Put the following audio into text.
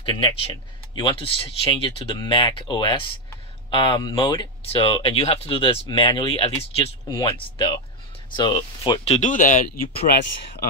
Connection. You want to change it to the Mac OS mode. So, and you have to do this manually at least just once though. So to do that, you press